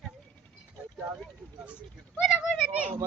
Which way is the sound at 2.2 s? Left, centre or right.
Centre.